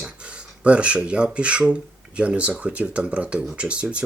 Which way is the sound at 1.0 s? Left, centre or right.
Right.